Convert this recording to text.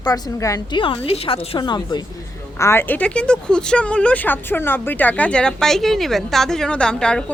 Percent guarantee, only 790। আর এটা কিন্তু খুচরা মূল্য 790 টাকা, যারা পাইকারি নেবেন তাদের জন্য দামটা আরও।